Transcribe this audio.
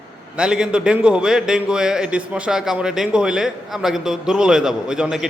নাহলে কিন্তু ডেঙ্গু হবে। ডেঙ্গু, এডিস মশা কামড়ে ডেঙ্গু হইলে আমরা কিন্তু দুর্বল হয়ে যাব। ওই যে অনেকে।